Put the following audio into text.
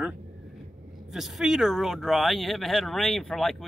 If his feet are real dry and you haven't had a rain for like